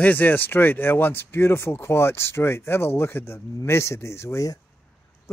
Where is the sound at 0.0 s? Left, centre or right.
Left.